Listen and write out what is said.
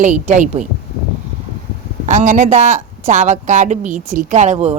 ലേറ്റായിപ്പോയി. അങ്ങനെ ഇതാ ചാവക്കാട് ബീച്ചിലേക്കാണ് പോകുന്നത്.